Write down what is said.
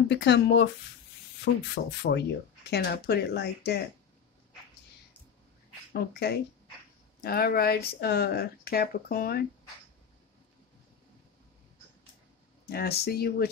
Become more fruitful for you. Can I put it like that? Okay. All right, Capricorn. I see you with